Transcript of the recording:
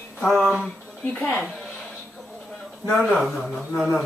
You can. No.